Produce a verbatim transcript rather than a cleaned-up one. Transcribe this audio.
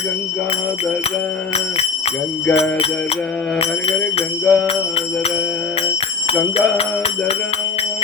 Gangadhara Gangadhara Hara Hara Gangadhara Gangadhara.